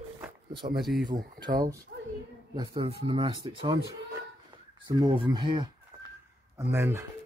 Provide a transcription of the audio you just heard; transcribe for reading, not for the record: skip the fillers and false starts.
Looks like medieval tiles left over from the monastic times. Some more of them here. And then